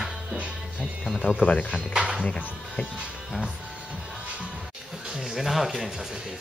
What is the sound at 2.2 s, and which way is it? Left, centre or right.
Speech, left.